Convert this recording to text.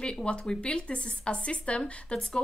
What we built, this is a system that's